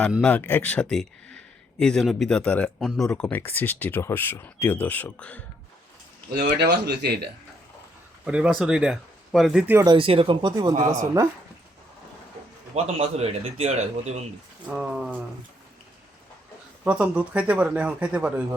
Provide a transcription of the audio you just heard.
আর নাক একসাথে, এই যেন বিধাতার অন্যরকম এক সৃষ্টির রহস্য। প্রিয় দর্শক, ওইটা বাছুর হয়েছে এটা। ওটার বাছুর এইটা, পরে দ্বিতীয়টা হয়েছে এরকম প্রতিবন্ধী বাছুর না? প্রথম বাছুর এটা, দ্বিতীয়টা প্রতিবন্ধী। ও, প্রথম দুধ খাইতে পারে না, এখন খাইতে পারে। ওই।